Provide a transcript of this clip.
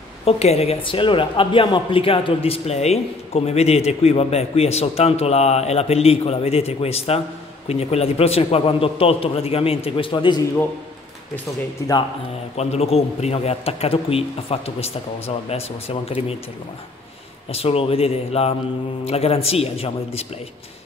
Ok ragazzi, allora abbiamo applicato il display, come vedete qui, vabbè, qui è soltanto la pellicola, vedete questa, quindi è quella di protezione. Qua quando ho tolto praticamente questo adesivo, questo che ti dà quando lo compri, no, che è attaccato qui, ha fatto questa cosa, vabbè, adesso possiamo anche rimetterlo, ma è solo, vedete, la garanzia, diciamo, del display.